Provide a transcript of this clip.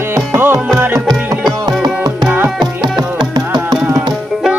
তোমার ভুইল না, ভুইল না।